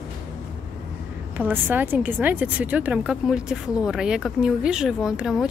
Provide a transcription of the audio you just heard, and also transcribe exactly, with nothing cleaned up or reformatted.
Полосатенький, знаете, цветет прям как мультифлора. Я как не увижу его, он прям очень.